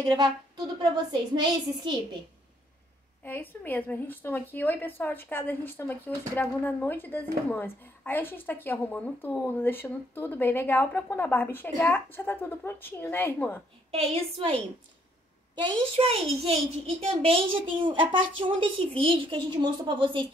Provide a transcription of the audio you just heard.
Gravar tudo pra vocês, não é isso, Skip? É isso mesmo, a gente estamos aqui. Oi, pessoal de casa, a gente estamos aqui hoje gravando a Noite das Irmãs. Aí a gente tá aqui arrumando tudo, deixando tudo bem legal pra quando a Barbie chegar, já tá tudo prontinho, né, irmã? É isso aí. É isso aí, gente. E também já tem a parte 1 desse vídeo que a gente mostrou pra vocês.